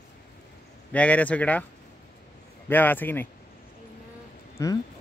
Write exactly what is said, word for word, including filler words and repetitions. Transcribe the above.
बिहा गरेको छौ केटा? बिहा भएको छ कि नै?